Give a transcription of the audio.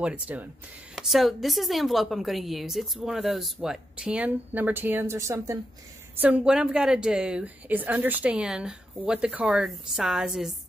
What it's doing. So this is the envelope I'm going to use. It's one of those, what, 10, number 10s or something. So what I've got to do is understand what the card size is.